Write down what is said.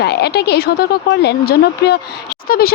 এটাকে সতর্ক করলেন জনপ্রিয় স্বাস্থ্য।